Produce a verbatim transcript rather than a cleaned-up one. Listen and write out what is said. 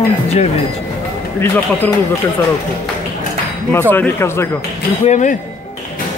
Dziewięć. Liczba patronów do końca roku. Marzenie każdego. Dziękujemy.